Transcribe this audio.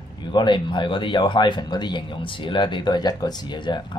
如果你唔係嗰啲有 hyphen 嗰啲形容詞咧，你都係一個字嘅啫。